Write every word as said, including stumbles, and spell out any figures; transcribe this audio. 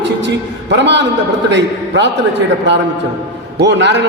వీక్షించి పరమానంద భరితుడై ప్రార్థన చేయడం ప్రారంభించాడు. ఓ నారాయణ.